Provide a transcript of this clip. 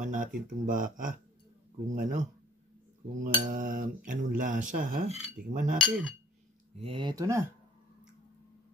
Natin itong baka kung anong lasa, ha. Tikman natin. Ito na.